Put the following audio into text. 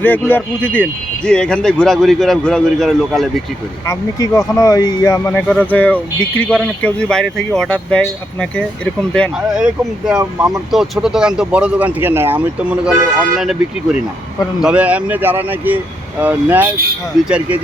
Regular প্রতিদিন? জি, এখান থেকে ঘোরাঘুরি করে লোকালে বিক্রি করি। আপনি কি কখনো মনে করো যে বিক্রি করেন, কেউ যদি বাইরে থেকে অর্ডার দেয় আপনাকে এরকম দেন? আর এরকম আমার তো ছোট দোকান, তো বড় দোকান থেকে নেয়। আমি তো মনে করেন অনলাইনে বিক্রি করি না। করেন না। তবে এমনি যারা নাকি নেয় 2-4 কেজি।